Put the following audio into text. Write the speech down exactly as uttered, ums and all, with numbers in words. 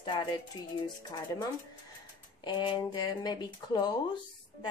Started to use cardamom and uh, maybe cloves.